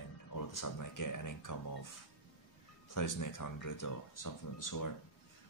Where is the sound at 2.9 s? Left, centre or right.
Left.